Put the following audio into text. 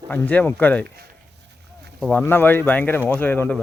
5:45. അപ്പോൾ വന്ന വഴി ഭയങ്കര മോശമായതുകൊണ്ട്.